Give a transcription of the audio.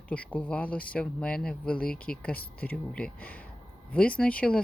Тушкувалося в мене в великій кастрюлі. Визначила.